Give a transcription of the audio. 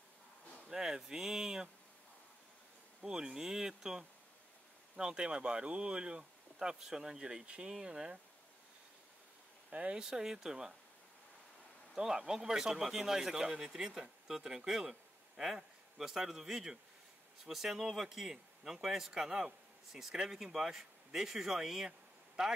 Levinho, bonito, não tem mais barulho, tá funcionando direitinho, né? É isso aí, turma. Então lá, vamos conversar um pouquinho nós aqui, ó. 30? Tudo tranquilo? É? Gostaram do vídeo? Se você é novo aqui, não conhece o canal, se inscreve aqui embaixo, deixa o joinha, tá?